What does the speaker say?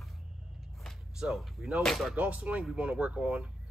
So we know with our golf swing, we want to work on